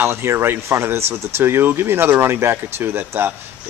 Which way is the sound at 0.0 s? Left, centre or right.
Right.